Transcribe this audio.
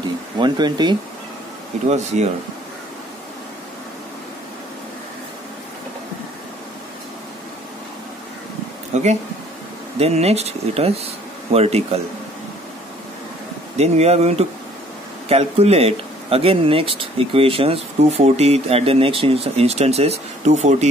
120, it was here. Okay, then next it is vertical. Then we are going to calculate again next equations, 240 at the next instances, 240.